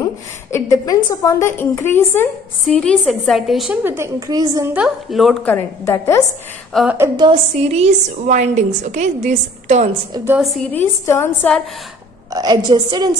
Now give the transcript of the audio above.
It depends upon the increase in series excitation with the increase in the load current. That is, if the series windings, okay, these turns, if the series turns are adjusted in